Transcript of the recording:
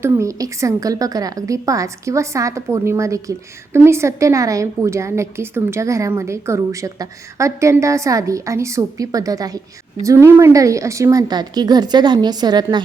तुम्ही एक संकल्प करा, अगदी 5 किंवा 7 पौर्णिमा देखील तुम्ही सत्यनारायण पूजा नक्कीच तुमच्या घरामध्ये करू शकता. अत्यंत साधी आणि सोपी पद्धत आहे. जुनी मंडळी अशी म्हणतात की घरचं धान्य सरत नाही.